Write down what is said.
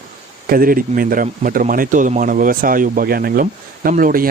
கதிரடி இயந்திரம் மற்றும் அனைத்து விதமான விவசாய உபகரணங்களும் நம்மளுடைய